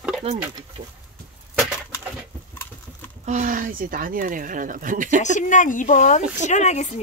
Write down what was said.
넌 여기 있고. 아, 이제 난이한 애가 하나 남았네. 자, 심란 2번 출연하겠습니다.